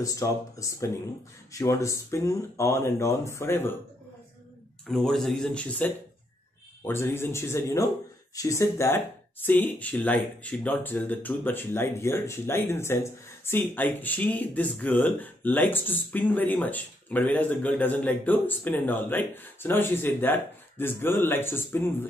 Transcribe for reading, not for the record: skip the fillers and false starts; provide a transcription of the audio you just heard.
Stop spinning. She wanted to spin on and on forever. You know what is the reason she said? What is the reason she said? You know, she said that, see, she lied. She did not tell the truth, but she lied here. She lied in the sense, see, this girl likes to spin very much, but whereas the girl doesn't like to spin and all, right? So now she said that this girl likes to spin.